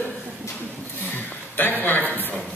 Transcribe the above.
Back where I come from,